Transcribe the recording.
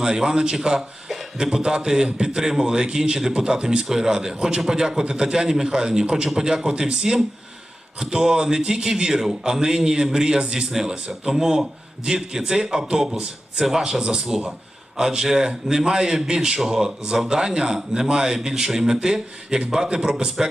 Івана Чеха депутати підтримували, як і інші депутати міської ради. Хочу подякувати Тетяні Михайлівні, хочу подякувати всім, хто не тільки вірив, а нині мрія здійснилася. Тому, дітки, цей автобус – це ваша заслуга. Адже немає більшого завдання, немає більшої мети, як дбати про безпеку.